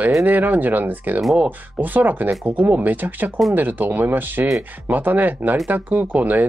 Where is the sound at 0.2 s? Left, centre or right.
Right.